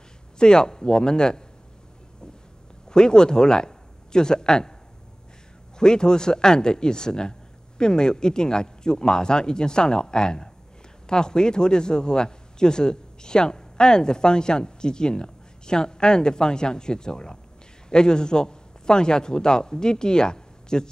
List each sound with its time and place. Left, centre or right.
0.4 s speech: left
2.9 s speech: left
5.8 s a man's voice: left